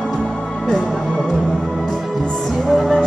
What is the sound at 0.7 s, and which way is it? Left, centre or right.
Speech, centre.